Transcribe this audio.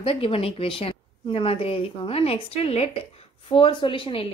The given equation. இந்த மாதிரி எழுதிக்கோங்க. Next let four solution.